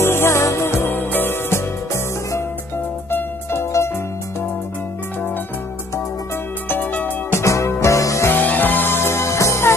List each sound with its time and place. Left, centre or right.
0.0 s music: left
3.1 s music: left
6.7 s music: left
7.3 s music: left
8.3 s music: left